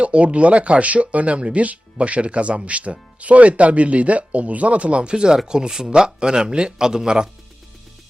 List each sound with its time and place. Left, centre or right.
0.0 s speech: right